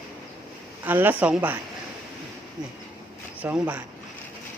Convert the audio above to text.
อันละ2 บาท นี่2 บาท